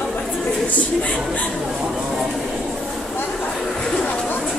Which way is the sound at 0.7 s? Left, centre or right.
Left.